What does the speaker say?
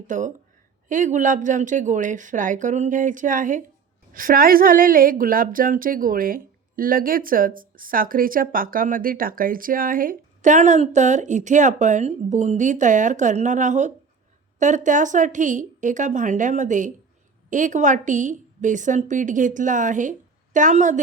हे गुलाबजामचे गोळे फ्राय करून घ्यायचे आहे. फ्राय झालेले गुलाबजामचे गोळे लगेचच साखरेच्या पाकामध्ये टाकायचे आहे. त्यानंतर इथे आपण बुंदी तयार करणार आहोत. तर त्यासाठी एका भांड्यामध्ये एक वाटी बेसन पीठ घेतलं आहे. त्यामध्ये.